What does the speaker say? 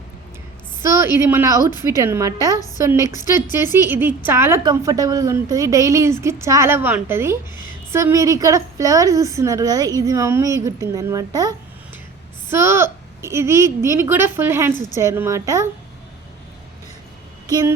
So ఇది మన outfit అనమాట. సో నెక్స్ట్ వచ్చేసి ఇది చాలా కంఫర్టబుల్గా ఉంటుంది, డైలీ యూస్కి చాలా బాగుంటుంది. సో మీరు ఇక్కడ ఫ్లవర్ చూస్తున్నారు కదా, ఇది మా మమ్మీ కుట్టింది అనమాట. సో ఇది దీనికి కూడా ఫుల్ హ్యాండ్స్ వచ్చాయన్నమాట. కింద.